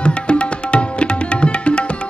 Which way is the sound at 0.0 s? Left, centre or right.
Left.